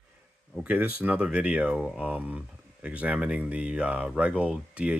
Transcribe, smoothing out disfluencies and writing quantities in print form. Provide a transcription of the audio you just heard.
Okay, this is another video examining the Rigol DH.